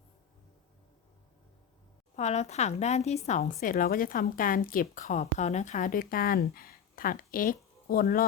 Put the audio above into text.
พอเราถักด้านที่2เสร็จเราก็จะทำการเก็บขอบเขานะคะโดยการถัก X วนรอบ